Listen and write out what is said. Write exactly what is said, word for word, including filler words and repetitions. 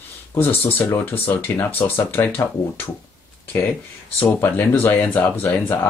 Kuze sisuse lo two, sawuthini apha? Sawusubtracta u-two. Okay, so but le nto uzoyenza apha, uzoyenza.